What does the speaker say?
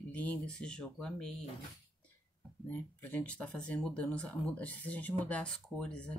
Lindo esse jogo, amei ele, né? Pra gente tá fazendo, mudando, se a gente mudar as cores.